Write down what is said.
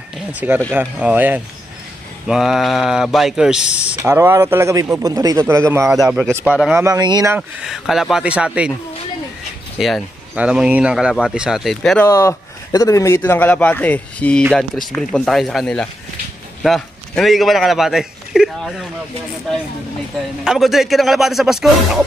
Ayan, si Karkar. Oh, ayan. Mga bikers. Araw-araw talaga may pupunta rito talaga mga kadabarkads para nga mangingi ng kalapati sa atin. Ayan, para mangingi ng kalapati sa atin. Pero ito, namimigay ito ng kalapati. Si Dan Chris Brent, punta kayo sa kanila. Na, namimigay ka ba ng kalapati? Ano, mag-ano tayo, donate tayo. Ah, mag-donate ka ng kalapati sa Pasko? Ako.